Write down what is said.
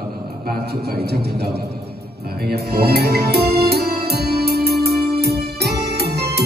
3.700.000 đồng. Anh em có nghe.